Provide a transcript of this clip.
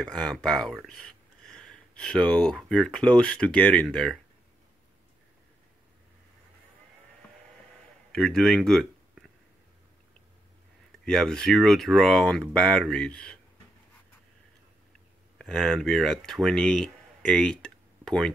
Amp hours. So we're close to getting there. You're doing good. We have zero draw on the batteries, and we're at 28.